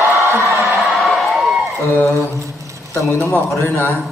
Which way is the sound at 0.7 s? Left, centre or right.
Centre.